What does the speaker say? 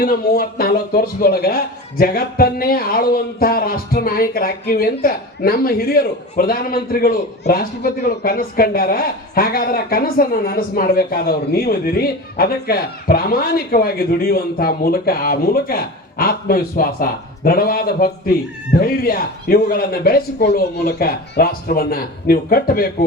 30-40 ವರ್ಷದೊಳಗ ಜಗತ್ತನ್ನೇ ಆಳುವಂತಹ ರಾಷ್ಟ್ರ ನಾಯಕರಾಕ್ಕಿವಿ ಅಂತ ನಮ್ಮ ಹಿರಿಯರು, ಪ್ರಧಾನಮಂತ್ರಿಗಳು, ರಾಷ್ಟ್ರಪತಿಗಳು ಕನಸು ಕಂಡಾರ. ಹಾಗಾದ್ರೆ ಕನಸನ್ನ ನನಸು ಮಾಡಬೇಕಾದವ್ರು ನೀವದಿರಿ. ಅದಕ್ಕೆ ಪ್ರಾಮಾಣಿಕವಾಗಿ ದುಡಿಯುವಂತಹ ಮೂಲಕ, ಆ ಮೂಲಕ ಆತ್ಮವಿಶ್ವಾಸ, ದೃಢವಾದ ಭಕ್ತಿ, ಧೈರ್ಯ ಇವುಗಳನ್ನು ಬೆಳೆಸಿಕೊಳ್ಳುವ ಮೂಲಕ ರಾಷ್ಟ್ರವನ್ನ ನೀವು ಕಟ್ಟಬೇಕು.